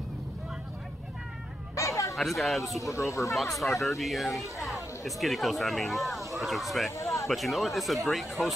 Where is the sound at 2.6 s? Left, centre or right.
Left.